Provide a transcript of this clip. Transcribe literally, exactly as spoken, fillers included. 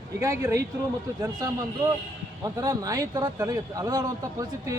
ಹೀಗಾಗಿ ರೈತರು ಮತ್ತು ಜನಸಾಮಾನ್ಯರು ಒಂಥರ ನಾಯಿ ಥರ ತಲೆ ಅಲದಾಡುವಂಥ ಪರಿಸ್ಥಿತಿ.